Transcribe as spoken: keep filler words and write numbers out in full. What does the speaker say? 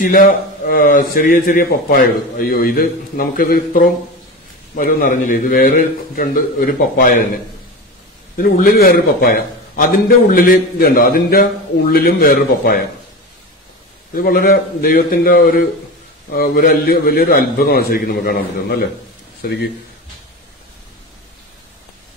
ചില ആ, ചെറിയ ചെറിയ പപ്പായകൾ. അയ്യോ, ഇത് നമുക്കിത് ഇത്രയും വരുമെന്ന് അറിഞ്ഞില്ല. ഇത് വേറെ രണ്ട് ഒരു പപ്പായ തന്നെ, ഇതിന്റെ ഉള്ളിൽ വേറൊരു പപ്പായ, അതിന്റെ ഉള്ളില് ഇതുണ്ടോ, അതിന്റെ ഉള്ളിലും വേറൊരു പപ്പായ. ഇത് വളരെ ദൈവത്തിന്റെ ഒരു ആ, ഒരു വലിയ വലിയൊരു അത്ഭുതമാണ് ശരിക്കും നമുക്ക് കാണാൻ പറ്റുന്നത് അല്ലേ ശരിക്കും.